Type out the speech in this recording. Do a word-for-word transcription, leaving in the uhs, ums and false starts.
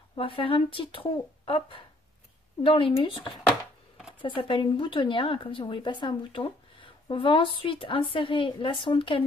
On va faire un petit trou, hop, dans les muscles. Ça s'appelle une boutonnière, comme si on voulait passer un bouton. On va ensuite insérer la sonde cannelée.